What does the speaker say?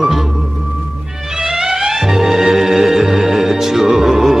해초.